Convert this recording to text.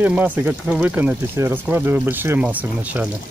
Массы, как в иконописи, я раскладываю большие массы в начале.